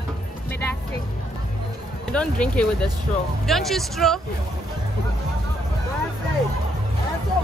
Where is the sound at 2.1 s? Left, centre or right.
Centre.